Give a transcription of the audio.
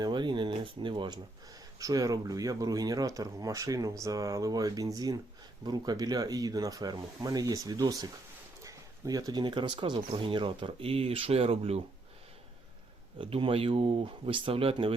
Аварійне, не важно. Що я роблю? Я беру генератор в машину, заливаю бензин, беру кабеля і їду на ферму. У мене є відосик. Ну, я тоді не розказував про генератор. І що я роблю? Думаю, виставляти, не.